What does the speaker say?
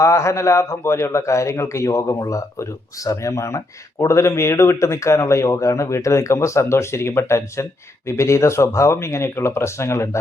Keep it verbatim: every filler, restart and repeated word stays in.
വാഹനലാഭം പോലെയുള്ള കാര്യങ്ങൾക്ക് യോഗമുള്ള ഒരു സമയമാണ്. കൂടുതലും വീട് വിട്ട് നിൽക്കാനുള്ള യോഗമാണ്. വീട്ടിൽ നിൽക്കുമ്പോൾ സന്തോഷിച്ചിരിക്കുമ്പോൾ ടെൻഷൻ, വിപരീത സ്വഭാവം, ഇങ്ങനെയൊക്കെയുള്ള പ്രശ്നങ്ങളുണ്ടാകും.